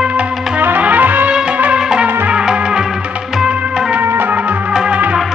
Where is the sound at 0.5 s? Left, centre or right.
Right.